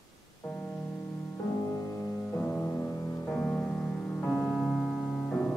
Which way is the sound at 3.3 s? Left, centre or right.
Centre.